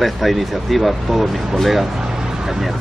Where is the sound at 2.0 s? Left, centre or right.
Centre.